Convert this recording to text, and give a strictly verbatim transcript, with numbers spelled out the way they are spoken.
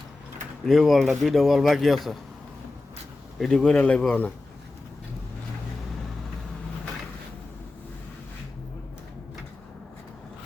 এই ওয়ালটা দুইটা ওয়াল বাকি আছে, এটি করে লাগবে না।